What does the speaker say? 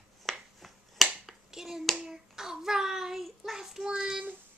Get in there. All right, last one.